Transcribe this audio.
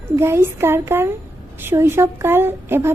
Guys, কার কার শৈশবকাল এভাবে।